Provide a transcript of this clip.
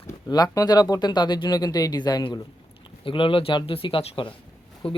লাকনো যারা পড়তেন তাদের জন্য কিন্তু এই ডিজাইনগুলো, এগুলো হলো জারদোসি কাজ করা, খুবই।